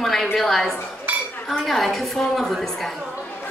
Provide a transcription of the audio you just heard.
When I realized, oh my God, I could fall in love with this guy.